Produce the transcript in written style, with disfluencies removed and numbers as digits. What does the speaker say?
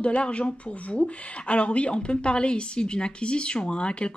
De l'argent pour vous. Alors oui, on peut me parler ici d'une acquisition, hein, quelque